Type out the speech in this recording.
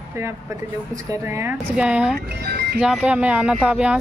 तो यहाँ पे पति देव कुछ कर रहे हैं, पहुँच गए हैं जहाँ पे हमें आना था। अब यहाँ।